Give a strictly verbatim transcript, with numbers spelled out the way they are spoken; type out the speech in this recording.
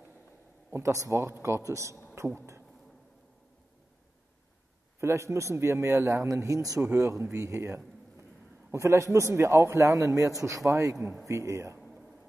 und das Wort Gottes tut. Vielleicht müssen wir mehr lernen, hinzuhören wie er. Und vielleicht müssen wir auch lernen, mehr zu schweigen wie er.